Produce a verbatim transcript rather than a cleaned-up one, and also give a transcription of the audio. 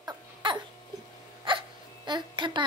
Uh, uh, uh,